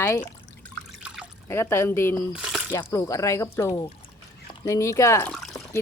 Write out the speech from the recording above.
แล้วก็เติมดิน อยากปลูกอะไรก็ปลูก ในนี้ก็